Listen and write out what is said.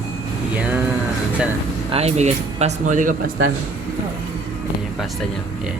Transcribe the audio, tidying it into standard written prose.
Yan. Sana. Ay, may pasta mo, di ka pasta, no? Oo. Yan yung pasta niya. Yan.